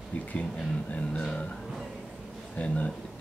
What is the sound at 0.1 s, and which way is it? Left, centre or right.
Speech, left.